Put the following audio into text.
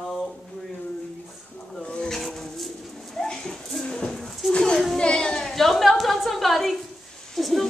Really slow. Don't melt on somebody. Just melt.